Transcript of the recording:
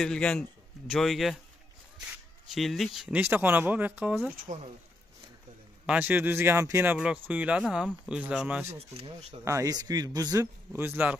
Berilgan joyga keldik. Nechta xona bor bu yoqqa hozir? 3 xona. Mana shu yerda o'ziga ham penoblok quyiladi, ham o'zlari mana shu, ha, eski uyni buzib o'zlari.